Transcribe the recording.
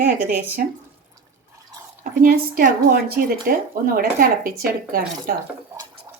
ഏകദേശം. അപ്പം ഞാൻ സ്റ്റവ് ഓൺ ചെയ്തിട്ട് ഒന്നുകൂടെ തിളപ്പിച്ചെടുക്കുകയാണ് കേട്ടോ.